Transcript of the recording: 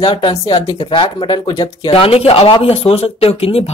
Ton से अधिक rat mutton को जब्त किया। यानी कि अब आप यह सोच सकते हो कितनी।